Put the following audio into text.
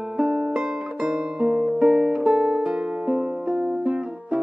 (no speech)